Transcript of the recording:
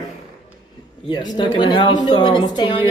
Yeah, stuck in the house for almost 2 years.